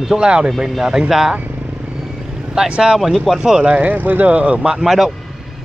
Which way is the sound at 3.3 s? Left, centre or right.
Centre.